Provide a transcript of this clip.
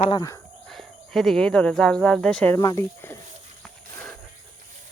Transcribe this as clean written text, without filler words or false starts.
ভালা না। সেদিকেই ধরে, যার যার দেশের মাটি।